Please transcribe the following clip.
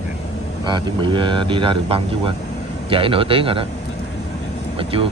À, chuẩn bị đi ra đường băng chứ quên. Trễ nửa tiếng rồi đó. Mà chưa.